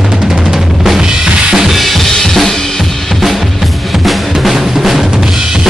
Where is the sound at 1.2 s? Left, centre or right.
Right.